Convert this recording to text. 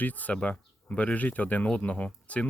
Бережіть себе, бережіть один одного, цінуйте.